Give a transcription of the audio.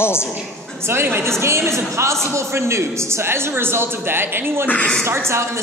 Ballsy. So anyway, this game is impossible for noobs. So as a result of that, anyone who just starts out in the